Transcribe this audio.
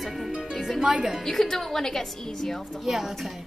Second. Is it my go? You can do it when it gets easier after hard. Yeah, okay.